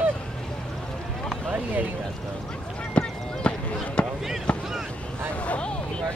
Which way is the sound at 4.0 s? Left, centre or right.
Left.